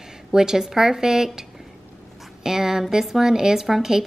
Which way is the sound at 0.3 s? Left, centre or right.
Centre.